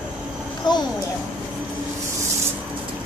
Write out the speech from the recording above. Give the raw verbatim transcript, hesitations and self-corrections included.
Home.